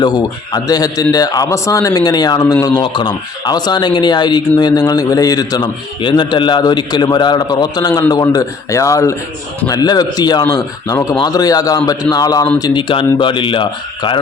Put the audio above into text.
ലഹു, അദ്ദേഹത്തിന്റെ അവസാനം എങ്ങനെയാണെന്ന് നിങ്ങൾ നോക്കണം, അവസാനം എങ്ങനെയായിരിക്കുന്നു എന്ന് നിങ്ങൾ വിലയിരുത്തണം. എന്നിട്ടല്ലാതെ ഒരിക്കലും ഒരാളുടെ പ്രവർത്തനം കണ്ടുകൊണ്ട് അയാൾ നല്ല വ്യക്തിയാണ്, നമുക്ക് മാതൃകയാകാൻ പറ്റുന്ന ആളാണെന്ന് ചിന്തിക്കാൻ പാടില്ല. കാരണം.